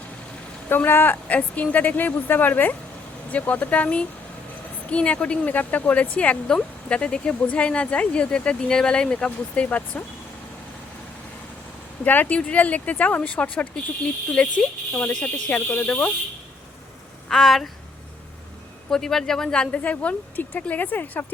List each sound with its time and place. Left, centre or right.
0.7 s a woman's voice: left
12.0 s a woman's voice: left
17.2 s speech: centre
18.9 s speech: centre
19.7 s a woman's voice: left